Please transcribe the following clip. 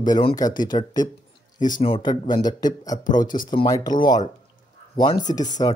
Balloon catheter tip is noted when the tip approaches the mitral valve. Once it is